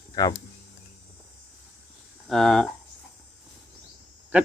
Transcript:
ครับ ก็